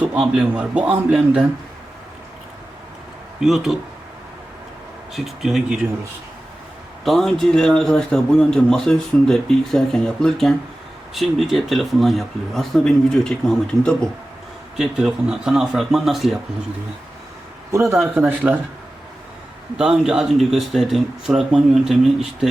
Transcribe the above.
Amblemi var. Bu amblemden YouTube Studio'ya giriyoruz. Daha önceleri arkadaşlar bu yöntem masa üstünde bilgisayarken yapılırken şimdi cep telefonundan yapılıyor. Aslında benim video çekme amacım da bu. Cep telefonundan kanal fragman nasıl yapılır diye. Burada arkadaşlar daha önce az önce gösterdiğim fragman yöntemi işte.